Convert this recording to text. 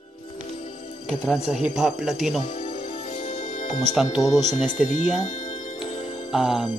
¿Qué tranza, hip hop latino? ¿Cómo están todos en este día?